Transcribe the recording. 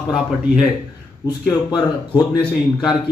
Property है उसके ऊपर खोदने से इनकार किया।